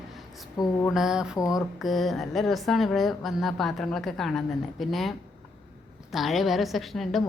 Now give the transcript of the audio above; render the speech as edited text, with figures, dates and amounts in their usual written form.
Spoon, fork, നല്ല രസമാണ് ഇവിടെ വന്ന പാത്രങ്ങളൊക്കെ കാണാൻ തന്നെ. പിന്നെ താഴെ വേറെ സെക്ഷനുണ്ട്.